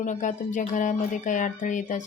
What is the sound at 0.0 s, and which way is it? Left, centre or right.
A woman's voice, left.